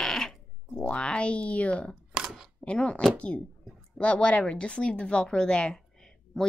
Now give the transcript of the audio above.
Why? I don't like you. Whatever, just leave the Velcro there.